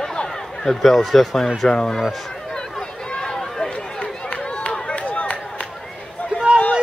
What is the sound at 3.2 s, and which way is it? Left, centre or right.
Run, centre.